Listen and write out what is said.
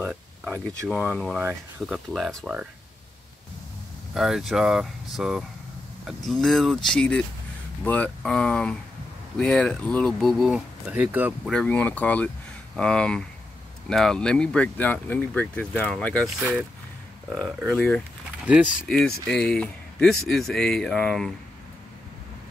But I'll get you on when I hook up the last wire. All right, y'all. So a little cheated, but we had a little boo-boo, a hiccup, whatever you want to call it. Now let me break this down. Like I said earlier, this is a